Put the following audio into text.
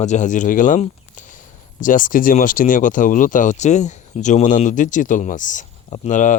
মাঝে হাজির হয়ে গেলাম। যে আজকে যে মাছটি নিয়ে কথা বলবো তা হচ্ছে যমুনা নদীর চিতল মাছ। আপনারা